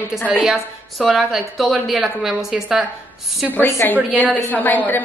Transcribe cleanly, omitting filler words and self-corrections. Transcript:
Quesadillas sola, like, todo el día la comemos y está súper, súper llena de sabor.